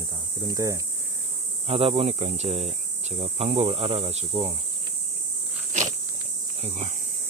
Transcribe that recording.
그런데 하다 보니까 이제 제가 방법을 알아가지고, 아이고.